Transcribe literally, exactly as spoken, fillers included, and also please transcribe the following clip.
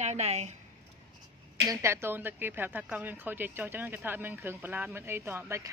ដែរយើងតាក់ទងទៅគេប្រាប់ថាកង់យើងខូចចេះចុះអញ្ចឹងគេថាអត់មានគ្រឿងបន្លាតមានអីតដាច់។